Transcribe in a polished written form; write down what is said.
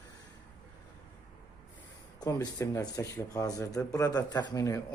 Kombi sistemlər çəkilib hazırdır. Burada təxmini.